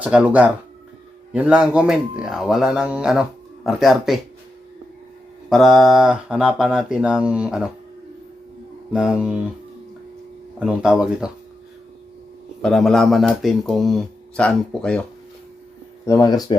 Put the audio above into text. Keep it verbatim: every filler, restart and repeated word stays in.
Saka lugar. Yun lang ang comment. Ah, wala nang ano, arte-arte. Para hanapan natin ng ano ng anong tawag dito. Para malaman natin kung saan po kayo. Ito mga crispy.